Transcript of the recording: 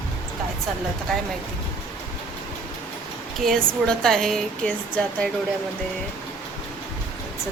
काय चाललं तर काय माहिती. केस उडत आहे, केस जात आहे डोळ्यामध्ये.